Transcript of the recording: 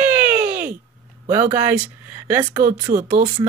Well, guys, let's go to a Those.